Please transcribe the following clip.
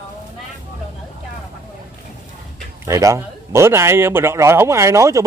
Thì đó, bữa nay rồi không ai nói cho.